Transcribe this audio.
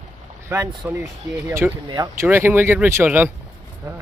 Grandson is here. Do you reckon we'll get rich out of them?